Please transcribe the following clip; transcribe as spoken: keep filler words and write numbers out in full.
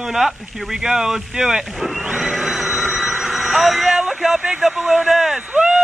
Balloon up. Here we go. Let's do it. Oh yeah, look how big the balloon is. Woo!